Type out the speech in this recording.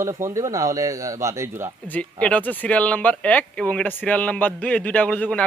হলে ফোন দিবে, না হলে বাদ এই জোড়া। জি, এটা হচ্ছে সিরিয়াল নাম্বার 1 এবং এটা সিরিয়াল নাম্বার 2। এই দুইটা করে যখন।